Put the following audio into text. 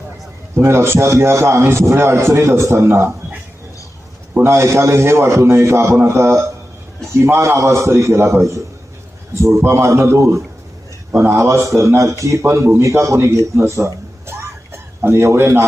तुम्ही लक्षात घ्या का आम्ही सगळे अडचणीत असताना पुन्हा एकाला हे वाटू नये का आपण आता किमान आवाज तरी केला पाहिजे. झोडपा मारणं दूर, पण आवाज करण्याची पण भूमिका कोणी घेत नसन आणि एवढे.